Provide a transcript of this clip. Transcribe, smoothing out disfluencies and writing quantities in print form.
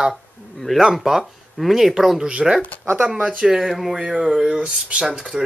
lampa mniej prądu żre, a tam macie mój sprzęt, który